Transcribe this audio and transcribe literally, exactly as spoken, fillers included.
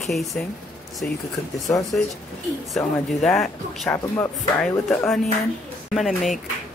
Casing so you could cook the sausage. So I'm gonna do that, chop them up, fry it with the onion. I'm gonna make